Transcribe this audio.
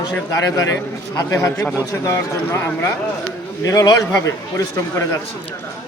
মানুষের দ্বারে দ্বারে হাতে হাতে পৌঁছে দেওয়ার জন্য আমরা নিরলসভাবে পরিশ্রম করে যাচ্ছি।